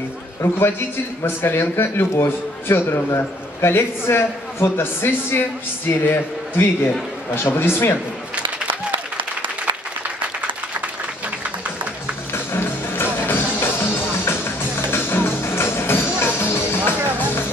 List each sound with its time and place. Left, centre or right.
0.6 s a man's voice: left
12.3 s music: left